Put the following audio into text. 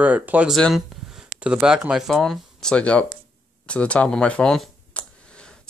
It plugs in to the back of my phone. It's like up to the top of my phone.